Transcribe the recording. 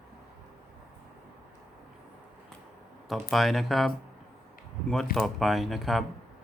ต่อไปนะครับ งวดต่อไปนะครับ